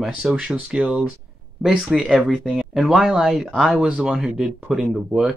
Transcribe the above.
My social skills, basically everything. And while I was the one who did put in the work.